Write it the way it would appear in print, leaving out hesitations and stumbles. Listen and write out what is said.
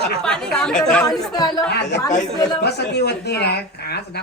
पाणी आमच्याकडे पाणीच नाही आलं, पाणीच गेलं. पसंती होत नाही ना. आज.